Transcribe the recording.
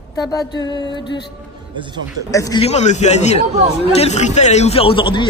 Tabac de... Excusez-moi, monsieur Adil, quel freestyle allez-vous faire aujourd'hui?